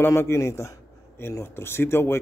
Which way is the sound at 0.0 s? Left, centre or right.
Left.